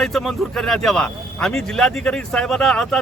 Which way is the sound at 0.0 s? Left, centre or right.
Centre.